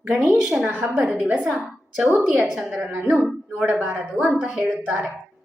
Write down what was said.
ಗಣೇಶನ ಹಬ್ಬದ ದಿವಸ ಚೌತಿಯ ಚಂದ್ರನನ್ನು ನೋಡಬಾರದು ಅಂತ ಹೇಳುತ್ತಾರೆ.